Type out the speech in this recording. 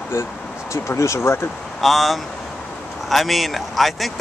To produce a record? I mean, I think